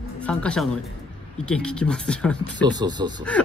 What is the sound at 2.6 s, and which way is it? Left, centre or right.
Speech, centre.